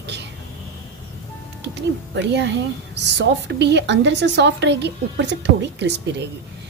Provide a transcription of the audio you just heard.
कितनी बढ़िया है, सॉफ्ट भी है, अंदर से सॉफ्ट रहेगी, ऊपर से थोड़ी क्रिस्पी रहेगी।